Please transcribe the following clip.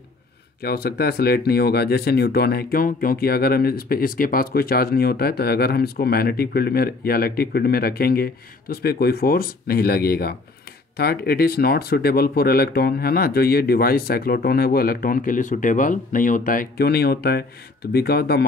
क्या हो सकता है, एक्सेलरेट नहीं होगा। जैसे न्यूट्रॉन है, क्यों? क्योंकि अगर हम इस पर, इसके पास कोई चार्ज नहीं होता है, तो अगर हम इसको मैग्नेटिक फील्ड में या इलेक्ट्रिक फील्ड में रखेंगे तो उस पर कोई फोर्स नहीं लगेगा। Third, it is not suitable for electron, है ना। जो ये डिवाइस साइक्लोट्रॉन है वो इलेक्ट्रॉन के लिए सूटेबल नहीं होता है। क्यों नहीं होता है? तो because the